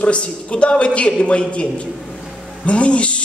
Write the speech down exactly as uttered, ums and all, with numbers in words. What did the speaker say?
Спросить, куда вы дели мои деньги? Но мы не